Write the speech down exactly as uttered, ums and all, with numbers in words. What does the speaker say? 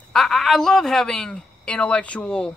I, I love having intellectual